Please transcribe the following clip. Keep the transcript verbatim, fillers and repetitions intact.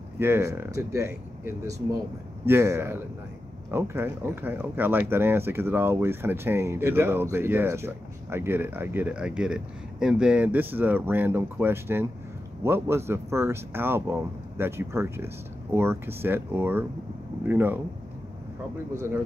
Yeah. Today, in this moment. Yeah. Silent Night. Okay, okay, okay. I like that answer because it always kind of changes a little It does. bit. It does Yes, change. I get it. I get it. I get it. And then this is a random question. What was the first album that you purchased, or cassette, or, you know? Probably was an Earth,